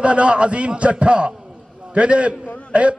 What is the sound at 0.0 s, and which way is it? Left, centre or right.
A man's voice, right.